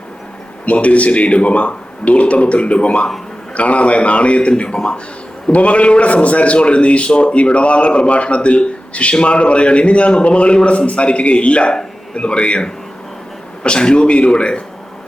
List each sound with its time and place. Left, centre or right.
0.6 s a man's voice: left